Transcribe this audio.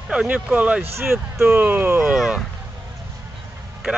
É o Nicolagito!